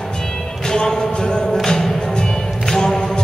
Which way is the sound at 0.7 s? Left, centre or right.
Left.